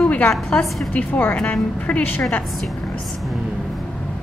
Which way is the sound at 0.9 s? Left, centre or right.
Left.